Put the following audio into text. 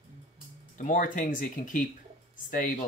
The more things you can keep stable.